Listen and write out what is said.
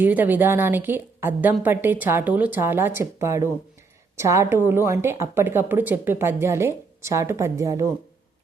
జీవిత విధానానికి అద్దం పట్టే చాటువులు చాలా చెప్పాడు. చాటువులు అంటే అప్పటికప్పుడు చెప్పే పద్యాలే చాటు పద్యాలు.